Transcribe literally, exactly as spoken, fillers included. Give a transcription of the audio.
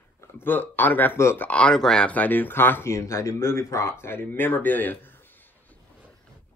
Book, autograph books, autographs. I do costumes. I do movie props. I do memorabilia.